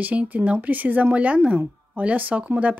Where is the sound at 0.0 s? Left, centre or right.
Right.